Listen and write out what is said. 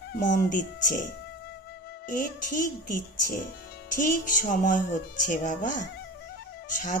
মন দিচ্ছে, এ ঠিক দিচ্ছে, ঠিক সময় হচ্ছে বাবা।